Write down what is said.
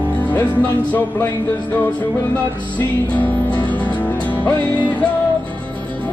There's none so blind as those who will not see. Rise up!